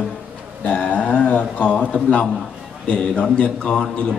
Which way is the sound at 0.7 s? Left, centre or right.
Left.